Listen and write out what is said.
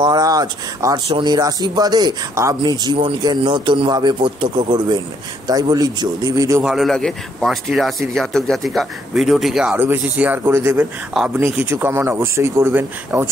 মহারাজ আর শনির আশীর্বাদে আপনি জীবনকে নতুনভাবে প্রত্যক্ষ করবেন। তাই বলি, যদি ভিডিও ভালো লাগে পাঁচটি রাশির জাতক জাতিকা ভিডিওটিকে আরও বেশি শেয়ার করে দেবেন। আপনি কিছু কমেন্ট অবশ্যই করবেন এবং।